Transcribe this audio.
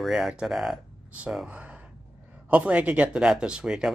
React to that. So hopefully I can get to that this week.